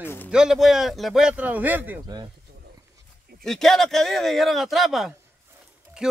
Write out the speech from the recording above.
Yo les voy a traducir, digo. Sí. ¿Y qué es lo que dice? Dijeron atrás, va. Que